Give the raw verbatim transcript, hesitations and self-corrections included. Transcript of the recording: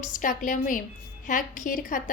टाकल्यामुळे ह्या खीर खाता.